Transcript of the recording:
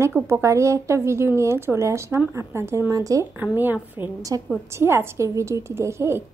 অনেক উপকারী একটা ভিডিও নিয়ে চলে আসলাম আপনাদের মাঝে। আমি আফরিন। আশা করছি আজকের ভিডিওটি দেখে একটু